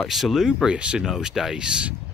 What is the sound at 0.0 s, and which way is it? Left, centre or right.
Speech, centre.